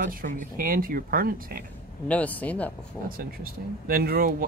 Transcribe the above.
From your hand to your opponent's hand. I've never seen that before. That's interesting. Then draw